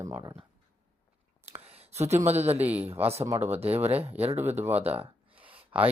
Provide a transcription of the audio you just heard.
ಮಾಡೋಣ. ಸ್ತುತಿ ಮಧ್ಯದಲ್ಲಿ ವಾಸ ಮಾಡುವ ದೇವರೇ, ಎರಡು ವಿಧವಾದ.